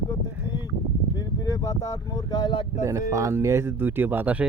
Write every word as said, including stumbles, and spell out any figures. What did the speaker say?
করতেছি, ফিরফিরে বাতাস মোর গায়ে লাগতাছে। পান নিয়ে আসছে দুটি বাতাসে।